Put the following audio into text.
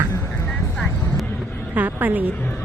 พระปริต